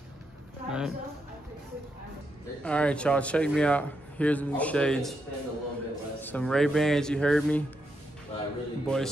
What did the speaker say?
All right. All right, y'all, check me out. Here's some shades. Some Ray-Bans, you heard me. Boy.